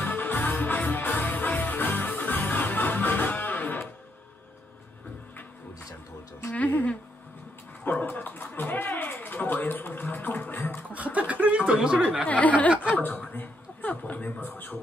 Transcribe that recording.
おじちゃん登場して。あら、なんか演奏決まったのね。傍から見ると面白いな。赤ちゃんがね、サポートメンバーさんを紹